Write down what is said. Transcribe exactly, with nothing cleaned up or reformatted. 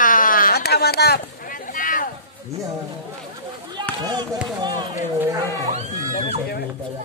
Mantap, mantap. Iya. Masih bisa diupayakan.